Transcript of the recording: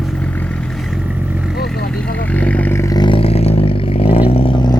โอ้สวัสดีครับ